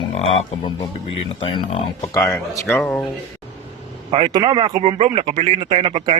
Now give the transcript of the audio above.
Mga kabrombrom, bibili na tayo ng pagkain. Let's go! Ito na mga kabrombrom, nakabili na tayo ng pagkain.